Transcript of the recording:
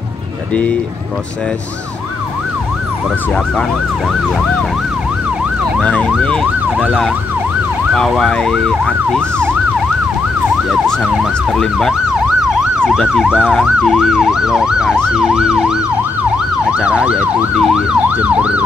Jadi proses persiapan sedang dilakukan. Nah, ini adalah pawai artis, yaitu Sang Master Limbad, sudah tiba di lokasi acara, yaitu di Jember.